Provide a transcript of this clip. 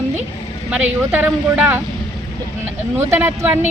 ఉంది. మరి యువతరం కూడా నూతనత్వాన్ని.